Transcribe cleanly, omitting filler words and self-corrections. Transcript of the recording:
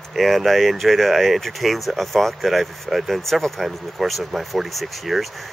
And I entertained a thought that I've done several times in the course of my 46 years.